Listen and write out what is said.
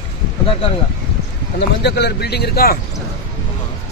அந்த இருக்காருங்க, அந்த மஞ்சள் கலர் பில்டிங் இருக்கா?